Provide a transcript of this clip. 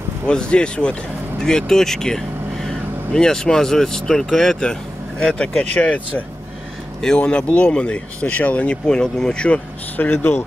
Вот здесь вот две точки. У меня смазывается только это. Это качается. И он обломанный. Сначала не понял, думаю, что солидол.